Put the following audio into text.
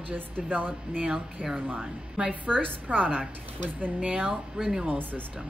Developed nail care line. My first product was the Nail Renewal System.